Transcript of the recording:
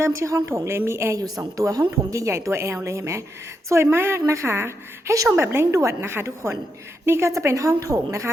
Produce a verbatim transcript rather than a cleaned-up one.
ริ่มที่ห้องโถงเลยมีแอร์อยู่ สอง ตัวห้องโถงใหญ่ๆตัว L เลยเห็นไหมสวยมากนะคะ ให้ชมแบบเร่งด่วนนะคะ ทุกคนนี่ก็จะเป็นห้องโถงนะคะ